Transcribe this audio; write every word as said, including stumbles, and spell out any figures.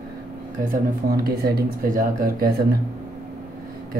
कैसे अपने फ़ोन की सेटिंग्स पे जाकर कैसे अपने।